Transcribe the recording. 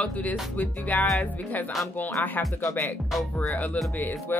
Through this with you guys because I have to go back over it a little bit as well.